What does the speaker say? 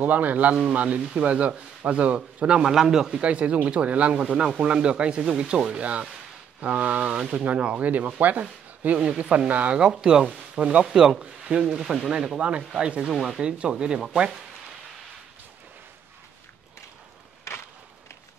Các bác này lăn mà đến khi bao giờ chỗ nào mà lăn được thì các anh sẽ dùng cái chổi này lăn, còn chỗ nào không lăn được các anh sẽ dùng cái chổi chổi nhỏ nhỏ kia để mà quét ấy. Ví dụ như cái phần góc tường, phần góc tường, ví dụ như cái phần chỗ này là các bác này, các anh sẽ dùng cái chổi kia để mà quét.